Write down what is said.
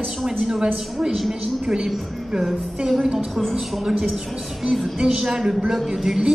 Et d'innovation, et j'imagine que les plus férus d'entre vous sur nos questions suivent déjà le blog du.